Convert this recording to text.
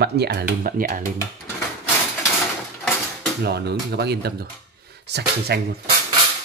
Vặn nhẹ là lên, vặn nhẹ là lên. Lò nướng thì các bác yên tâm rồi, sạch xanh xanh luôn.